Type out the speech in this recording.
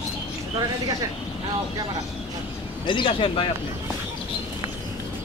ধরেন এদিকে আসেন। হ্যাঁ, ক্যামেরা। এদিকে আসেন ভাই আপনি।